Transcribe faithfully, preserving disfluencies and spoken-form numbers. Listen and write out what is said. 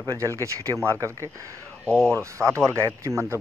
पर जल के छींटे मार करके और सात बार गायत्री मंत्र।